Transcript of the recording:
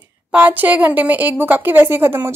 5-6 घंटे में एक बुक आपकी वैसे ही ख़त्म हो।